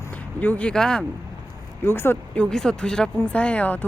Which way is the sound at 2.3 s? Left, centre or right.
Centre.